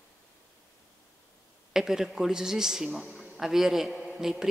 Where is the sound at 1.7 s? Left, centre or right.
Centre.